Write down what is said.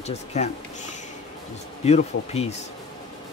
Just can't. Just beautiful piece.